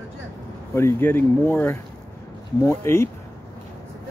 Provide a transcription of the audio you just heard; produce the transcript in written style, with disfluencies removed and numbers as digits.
Are you getting more ape?